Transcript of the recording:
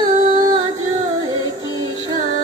আজ কি।